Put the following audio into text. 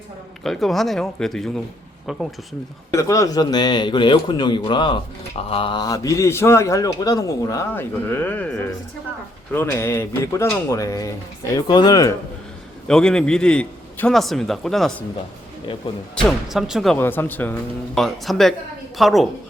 깔끔하네요. 그래도 이 정도 깔끔하고 좋습니다. 여기다 꽂아주셨네. 이건 에어컨용이구나. 아, 미리 시원하게 하려고 꽂아놓은 거구나, 이거를. 그러네. 미리 꽂아놓은 거네. 에어컨을 여기는 미리 켜놨습니다. 꽂아놨습니다. 에어컨을. 3층, 3층 가보다 3층. 308호.